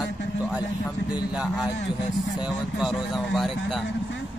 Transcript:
तो अल्हम्दुलिल्लाह आज जो है 7वां रोज़ा मुबारक था।